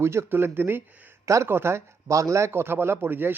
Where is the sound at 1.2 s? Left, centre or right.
Right.